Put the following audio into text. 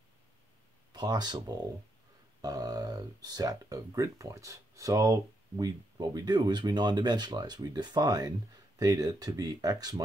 possible set of grid points. So what we do is we non-dimensionalize. We define theta to be x